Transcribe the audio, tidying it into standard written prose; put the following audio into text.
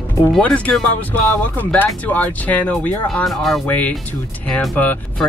What is good, Marble Squad? Welcome back to our channel. We are on our way to Tampa for